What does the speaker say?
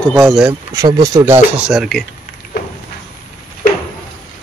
পাওয়া যায়, সব বস্তুর গাছ আছে আর কি।